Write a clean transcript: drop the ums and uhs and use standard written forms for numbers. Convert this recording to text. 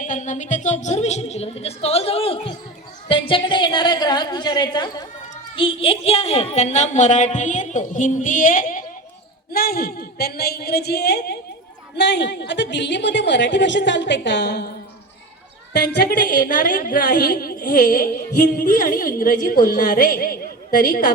त्यांना मी त्याचं ऑब्झर्वेशन केलं. त्याच्या स्टॉल जवळ होते. त्यांच्याकडे येणारा ग्राहक विचारायचा की "ये क्या है?" त्यांना मराठी येतो, हिंदी येत नाही, त्यांना इंग्रजी येत नाही. आता दिल्लीमध्ये मराठी भाषा चालते का? त्यांच्याकडे येणारे ग्राहक हे हिंदी आणि इंग्रजी बोलणारे तरी.